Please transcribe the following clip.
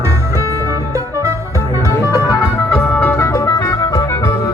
ของ ไฮไลท์งานไนท์ของ